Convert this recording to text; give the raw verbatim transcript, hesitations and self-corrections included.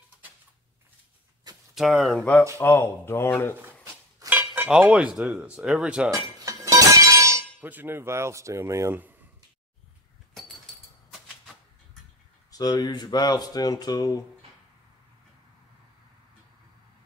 Tire and valve, oh darn it. I always do this every time. Put your new valve stem in. So use your valve stem tool.